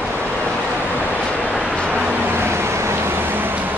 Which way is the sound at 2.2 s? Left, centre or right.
Right.